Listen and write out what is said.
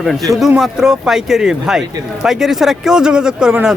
শুধুমাত্র পাইকারি ভাই, পাইকারি ছাড়া কেউ যোগাযোগ করবে না।